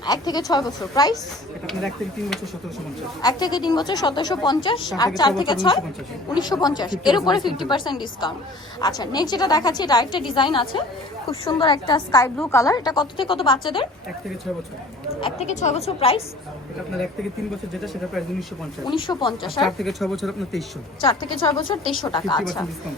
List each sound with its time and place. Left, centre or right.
0.0 s a woman's voice: centre
3.2 s a woman's voice: centre
15.2 s a woman's voice: centre
18.9 s a woman's voice: centre
19.6 s a woman's voice: centre
21.1 s a woman's voice: centre